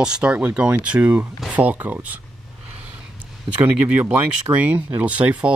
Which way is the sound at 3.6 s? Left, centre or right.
Centre.